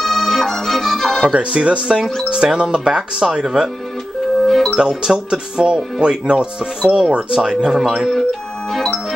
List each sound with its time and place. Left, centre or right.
0.0 s music: centre
1.3 s speech: right
4.5 s music: centre
4.7 s speech: centre